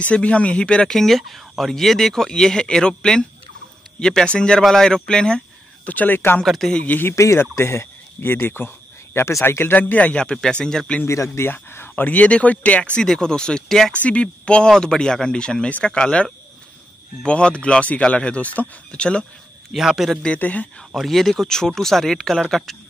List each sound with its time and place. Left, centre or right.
0.0 s speech: left
0.9 s speech: centre
5.9 s speech: left
6.4 s speech: centre
6.9 s speech: left
7.3 s speech: left
9.8 s speech: left
10.3 s speech: centre
11.5 s speech: left
11.9 s speech: left
13.0 s speech: centre
19.7 s a man's voice: centre
20.3 s speech: left
20.9 s speech: centre